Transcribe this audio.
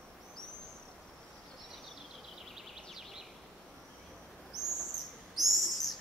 (no speech)